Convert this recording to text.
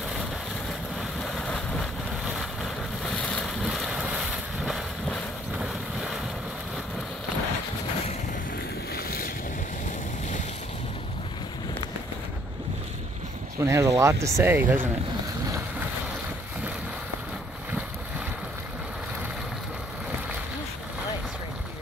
This one has a lot to say, doesn't it? Nice right here.